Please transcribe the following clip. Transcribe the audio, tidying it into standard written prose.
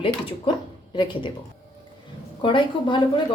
কিছুক্ষণ রেখে দেব। কড়াই খুব ভালো করে।